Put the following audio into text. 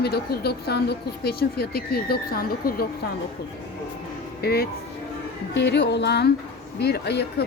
29.99, peşin fiyatı 299.99. Evet, deri olan bir ayakkabı.